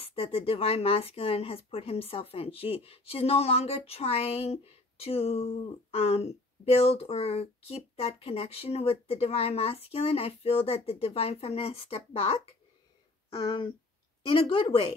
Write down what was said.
That the Divine Masculine has put himself in. She's no longer trying to build or keep that connection with the Divine Masculine. I feel that the Divine Feminine has stepped back in a good way.